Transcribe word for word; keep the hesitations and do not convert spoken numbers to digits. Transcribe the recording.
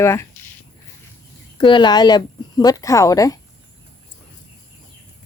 ว่า เกลือหลายแล้วเบิดเข่าได้